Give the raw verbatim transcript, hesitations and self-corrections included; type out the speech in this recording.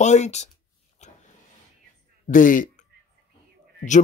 Find the